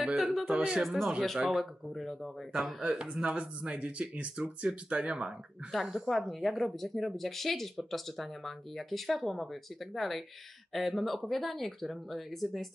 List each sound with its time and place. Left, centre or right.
0.0 s speech: centre
0.5 s speech: centre
0.8 s speech: centre
2.6 s speech: centre
5.7 s speech: centre